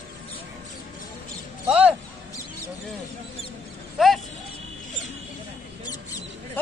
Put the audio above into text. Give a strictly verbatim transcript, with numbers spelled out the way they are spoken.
Five. Six.